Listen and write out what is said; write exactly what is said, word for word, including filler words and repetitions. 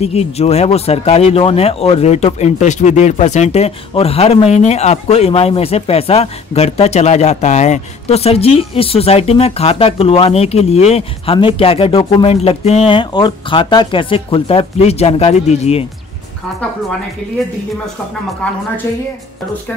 की जो है वो सरकारी लोन है और rate of interest भी डेढ़ परसेंट है और हर महीने आपको E M I में से पैसा घटता चला जाता है। तो सर जी, इस सोसाइटी में खाता खुलवाने के लिए हमें क्या क्या डॉक्यूमेंट लगते हैं और खाता कैसे खुलता है, प्लीज़ जानकारी दीजिए। खाता खुलवाने के लिए दिल्ली में उसका अपना मकान होना चाहिए और उसके।